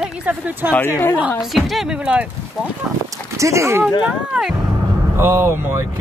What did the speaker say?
Hope you have a good time. How are you? The other day we were like, what? Did he? Oh no! Oh my.